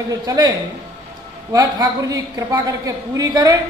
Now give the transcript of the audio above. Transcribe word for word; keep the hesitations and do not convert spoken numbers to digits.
जो चले वह ठाकुर जी कृपा करके पूरी करें।